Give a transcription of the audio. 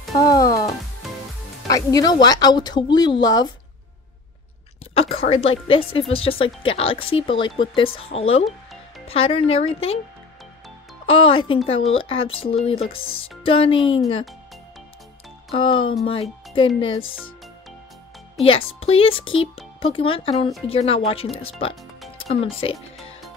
Oh, you know what? I would totally love a card like this if it was just like Galaxy, but like with this holo pattern and everything. Oh, I think that will absolutely look stunning. Oh my goodness. Yes, please keep Pokemon. You're not watching this, but I'm gonna say it.